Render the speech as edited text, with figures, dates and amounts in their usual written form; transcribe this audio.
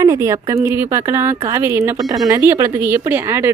நதி upcoming review பார்க்கலாம். காவேரி என்ன பண்ணுறாங்க, நதி அப்பளத்துக்கு எப்படி ஆட்.